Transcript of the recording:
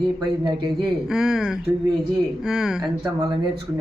పైరు నాటేది, తువ్వేది అంతా మళ్ళీ నేర్చుకున్నా.